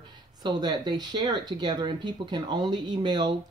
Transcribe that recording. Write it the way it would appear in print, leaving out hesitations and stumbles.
so that they share it together and people can only email.